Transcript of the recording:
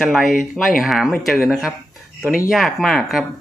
ไลไล่หาไม่เจอนะครับ ตัวนี้ยากมากครับ